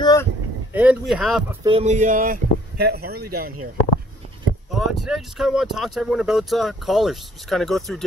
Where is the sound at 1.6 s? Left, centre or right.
Right.